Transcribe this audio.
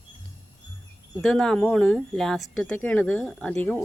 ഇത് നാമമാണ് ലാസ്റ്റത്തൊക്കെയാണിത്. അധികം.